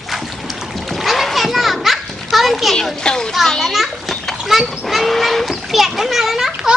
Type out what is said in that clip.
ไม่ต้องเช็ดหรอกนะเพราะมันเปียกอยู่ก่อนแล้วนะ มันเปียกตั้งนานแล้วนะ